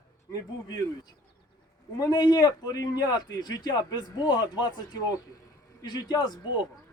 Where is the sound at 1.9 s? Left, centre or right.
Left.